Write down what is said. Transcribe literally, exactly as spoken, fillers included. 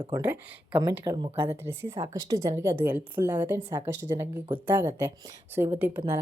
ಮಾಡ್ಕೊಂಡ್ರೆ ಕಮೆಂಟ್ಗಳ ಮುಖಾಂತರ ತಿಳಿಸಿ. ಸಾಕಷ್ಟು ಜನರಿಗೆ ಅದು ಹೆಲ್ಪ್ಫುಲ್ ಆಗುತ್ತೆ ಆ್ಯಂಡ್ ಸಾಕಷ್ಟು ಜನಕ್ಕೆ ಗೊತ್ತಾಗುತ್ತೆ. ಸೊ ಇವತ್ತು ಇಪ್ಪತ್ನಾಲ್ಕು.